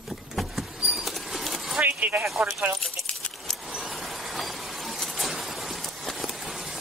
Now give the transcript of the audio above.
Receive at headquarters 2150.